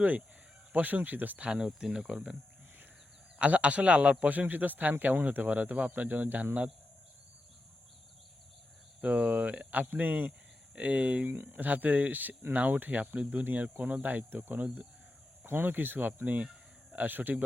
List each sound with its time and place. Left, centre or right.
0.7 s a man's voice: right
1.5 s speech: centre
3.3 s a man's voice: right
9.0 s a man's voice: right